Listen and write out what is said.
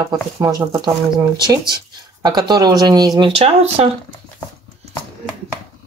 Так вот их можно потом измельчить. А которые уже не измельчаются,